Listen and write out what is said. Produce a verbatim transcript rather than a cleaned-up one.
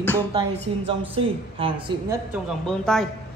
Bơm tay xin dòng si, hàng xịn nhất trong dòng bơm tay.